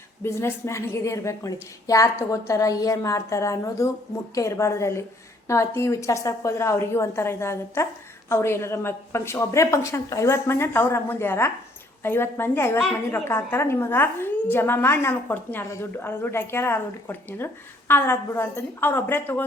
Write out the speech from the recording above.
Business ಮ್ಯಾನ್ಗೆ ಇದೇ ಇರ್ಬೇಕು ನೋಡಿ. ಯಾರು ತಗೋತಾರ, ಏನು ಮಾಡ್ತಾರ ಅನ್ನೋದು ಮುಖ್ಯ ಇರಬಾರ್ದ್ರಿ ಅಲ್ಲಿ. ನಾವು ಅತಿ ವಿಚಾರ್ಸಕ್ಕೆ ಹೋದ್ರೆ ಅವ್ರಿಗೂ ಒಂಥರ ಇದಾಗುತ್ತೆ. ಅವ್ರು ಏನಾರ ಫಂಕ್ಷನ್, ಒಬ್ಬರೇ ಫಂಕ್ಷನ್ 50 ಮಂದಿ ಅಂತ ಅವ್ರು ನಮ್ಮ ಮುಂದೆ ಯಾರ 50 ಮಂದಿ 50 ಮಂದಿ ರೊಕ್ಕ ಹಾಕ್ತಾರೆ. ನಿಮಗೆ ಜಮಾ ಮಾಡಿ ನಮಗೆ ಕೊಡ್ತೀನಿ, ಅರ್ಧ ದುಡ್ಡು, ಅರ್ಧ ದುಡ್ಡು ಹಾಕ್ಯಾರ, ಅರ್ಧ ದುಡ್ಡು ಕೊಡ್ತೀನಿ ಅಂದರು. ಆದ್ರೆ ಅದು ಬಿಡು ಅಂತಂದು ಅವ್ರು ಒಬ್ಬರೇ ತೊಗೊಂಡು.